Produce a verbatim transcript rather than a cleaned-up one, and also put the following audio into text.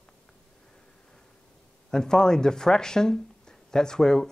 And finally, diffraction. That's where